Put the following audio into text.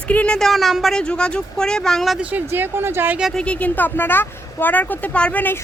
স্ক্রিনে দেওয়া নাম্বারে যোগাযোগ করে বাংলাদেশের যে কোনো জায়গা থেকে কিন্তু আপনারা অর্ডার করতে পারবেন। এই।